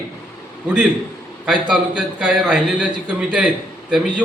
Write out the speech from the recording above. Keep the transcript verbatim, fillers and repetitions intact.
पुढील काही तालुक्यात काय राहिलेल्या जी कमिटी आहेत त्या मी जी.